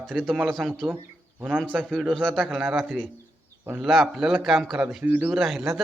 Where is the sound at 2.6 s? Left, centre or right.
Centre.